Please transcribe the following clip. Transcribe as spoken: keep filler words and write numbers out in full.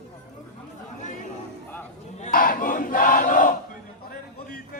স্বৈরাচারের গদিতে।